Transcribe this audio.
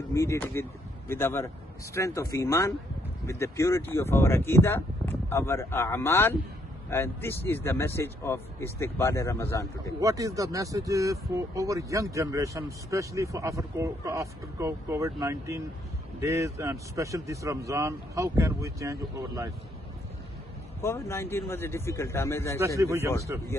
Meet it with our strength of Iman, with the purity of our Aqidah, our A'mal, and this is the message of Istiqbal Ramazan today. What is the message for our young generation, especially for after COVID-19 days and especially this Ramzan? How can we change our life? COVID-19 was a difficult time, as I said before. Youngsters.